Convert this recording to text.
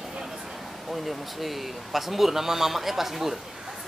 Oh, India Muslim. Pasembur, nama mamaknya Pasembur.